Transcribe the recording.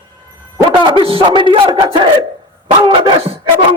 গোটা বিশ্ব মিডিয়ার কাছে বাংলাদেশ এবং